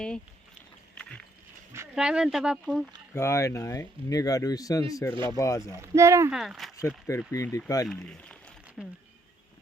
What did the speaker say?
काय म्हणता बापू? काय नाही, निघालो संसरला बाजार. जरा. हा. 70 पिंडी काढली.